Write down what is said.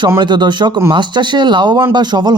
সম্মানিত দর্শক, মাছ চাষে লাভবান বা সফল।